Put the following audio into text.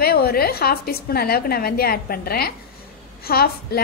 ஒரு half teaspoon அளவுக்கு நான் வெந்தயம் ஆட் பண்ணுறேன். ஹாஃப்.